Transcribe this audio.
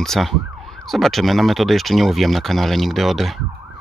Zobaczymy, na metodę jeszcze nie łowiłem na kanale nigdy Odry.